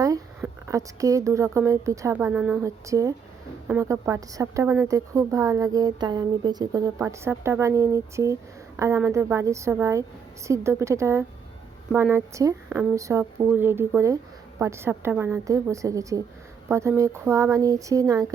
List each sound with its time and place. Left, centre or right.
0.0 s a woman's voice: centre